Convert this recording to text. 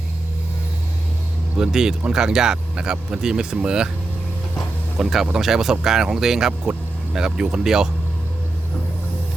พื้นที่ค่อนข้างยากนะครับ พื้นที่ไม่เสมอ คนขับก็ต้องใช้ประสบการณ์ของตัวเองครับขุดนะครับอยู่คนเดียว